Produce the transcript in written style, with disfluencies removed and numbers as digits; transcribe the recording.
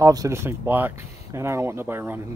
Obviously this thing's black, and I don't want nobody running.